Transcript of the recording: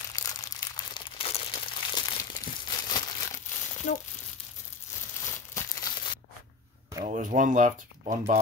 Nope. Oh, there's one left. One box.